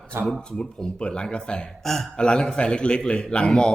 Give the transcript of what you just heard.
สมมติผมเปิดร้านกาแฟ อ่ะ ร้านกาแฟเล็ก ๆ เลยหลังมอ